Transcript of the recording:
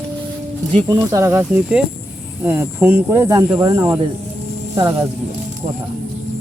যে কোনো চারা গাছ নিতে ফোন করে জানতে পারেন আমাদের চারা গাছগুলো কথা।